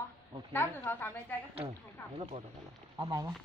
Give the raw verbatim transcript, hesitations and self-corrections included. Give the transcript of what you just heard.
โอเค นับหนึ่งสองสามในใจก็คือ เออ ของกลับ แล้วปอดกัน เอาใหม่นะ